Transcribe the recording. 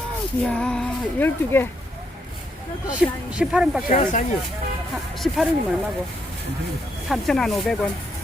이야, 12개. 18원밖에 안 해. 18원이면 얼마고? 3,500원.